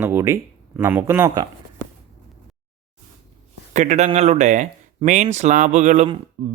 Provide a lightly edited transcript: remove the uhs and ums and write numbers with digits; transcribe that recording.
കൂടി നമുക്ക് നോക്കാം. കെട്ടിടങ്ങളുടെ മെയിൻ സ്ലാബുകളും.